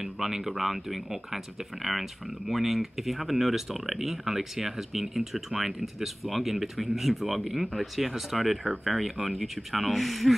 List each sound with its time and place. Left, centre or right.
0.0 s speech: centre
8.4 s speech: centre
8.8 s speech: centre